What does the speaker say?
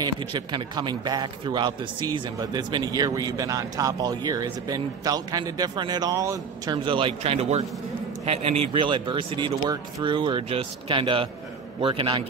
Championship kind of coming back throughout the season, but there's been a year where you've been on top all year. Has it been felt kind of different at all in terms of like trying to work, any real adversity to work through, or just kind of working on